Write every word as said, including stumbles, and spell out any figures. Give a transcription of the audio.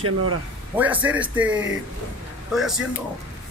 Ahora? Voy a hacer este, estoy haciendo.